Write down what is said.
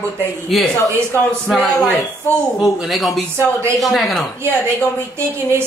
What they eat. Yeah. So it's gonna smell like food. Food, and they gonna be snacking on it. Yeah, they gonna be thinking it's.